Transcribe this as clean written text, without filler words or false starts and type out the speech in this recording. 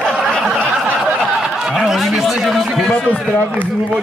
Ano, oni myslí, že muzika Kuba to správně zdůvodnil.